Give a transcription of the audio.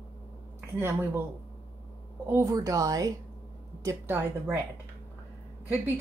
And then we will over dye, dip dye the red. Could be